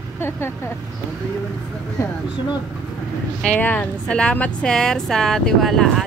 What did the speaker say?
Pang 2 units na to yan. Susunod. Ayan, salamat sir sa tiwala.